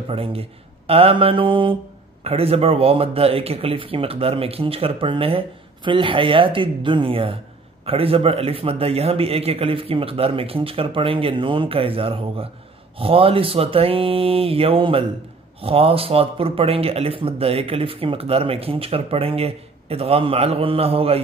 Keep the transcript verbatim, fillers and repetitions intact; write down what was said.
पढ़ेंगे। आमनु खड़ी ज़बर वाव मद्दा एक एक अलिफ की मिक़दार में खींच कर पढ़ना है। फिल हयातिद दुनिया खड़ी ज़बर अलिफ मद्दा यहाँ भी एक एक अलिफ की मिक़दार में खींच कर पढ़ेंगे, नून का इज़हार होगा। खालिसतन यौमल खा साद पुर पढ़ेंगे, अलिफ मद्दा एक अलिफ की मिक़दार में खींच कर पढ़ेंगे, इदगाम मअल गुन्ना होगा।